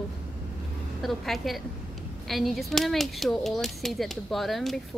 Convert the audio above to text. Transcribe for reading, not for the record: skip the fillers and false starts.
Little packet, and you just want to make sure all the seeds at the bottom before.